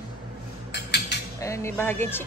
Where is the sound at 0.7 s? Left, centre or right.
Left.